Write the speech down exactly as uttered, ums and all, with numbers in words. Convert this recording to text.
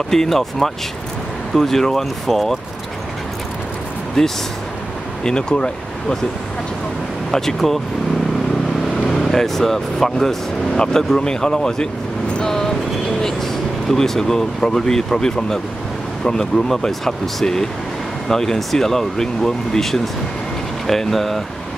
fourteenth of March two zero one four. This Inuko, right? What's it? Hachiko. Hachiko has a fungus after grooming. How long was it? Um, two weeks. Two weeks ago, probably probably from the from the groomer, but it's hard to say. Now you can see a lot of ringworm lesions, and uh,